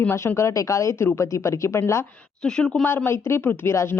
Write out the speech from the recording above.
Bhimashankar Tekale, Tirupati Parkipandla, Sushilkumar Maitri, Prithviraj.